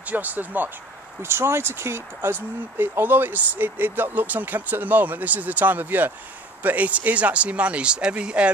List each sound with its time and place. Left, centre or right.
0.1 s speech: right
1.2 s speech: right
2.8 s speech: right; by 8.5 s centre